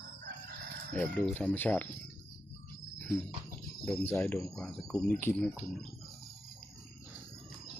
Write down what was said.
แอบดูธรรมชาติ ดมซ้ายดมขวาแต่กลุ่มนี้กินครับกลุ่มนี้